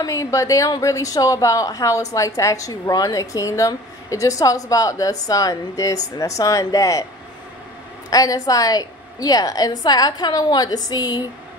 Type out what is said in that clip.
I mean? But they don't really show about how it's like to actually run a kingdom. It just talks about the son this and the son that. And it's like, yeah, and it's like I kind of wanted to see.